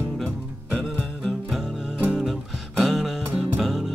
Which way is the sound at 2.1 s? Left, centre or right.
Centre.